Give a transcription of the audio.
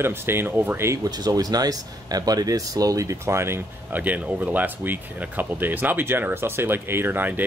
I'm staying over 8, which is always nice, but it is slowly declining again over the last week and a couple days. And I'll be generous. I'll say like 8 or 9 days.